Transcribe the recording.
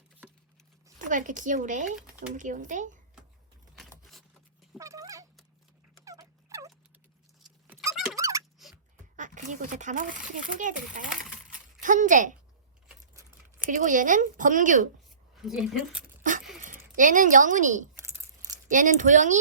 누가 이렇게 귀여우래? 너무 귀여운데? 아, 그리고 제 다마고치 키를 소개해드릴까요? 현재. 그리고 얘는 범규. 얘는? 얘는 영훈이. 얘는 도영이.